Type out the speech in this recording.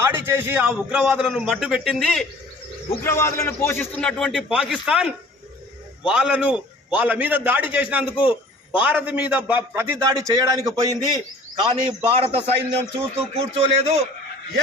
దాడి చేసి ఆ ఉగ్రవాదులను మట్టుబెట్టింది. ఉగ్రవాదులను పోషిస్తున్నటువంటి పాకిస్తాన్ వాళ్ళ మీద దాడి చేసినందుకు భారత్ మీద ప్రతి దాడి చేయడానికి పోయింది. కానీ భారత సైన్యం చూస్తూ కూర్చోలేదు.